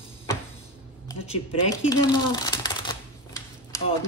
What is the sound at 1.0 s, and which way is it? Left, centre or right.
Speech, centre.